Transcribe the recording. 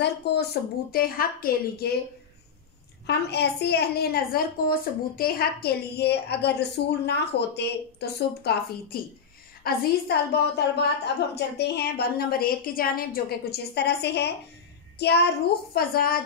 को सबूत हक के लिए, हम ऐसे अहले नज़र को सबूत हक के लिए अगर रसूल ना होते तो सुबह काफ़ी थी। अजीज़ तलबा व तलबात, अब हम चलते हैं बंद नंबर 1 की जानिब, जो कि कुछ इस तरह से है। क्या रूह फ़ज़ा।